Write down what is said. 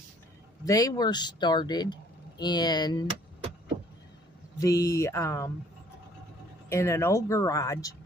They were started in an old garage.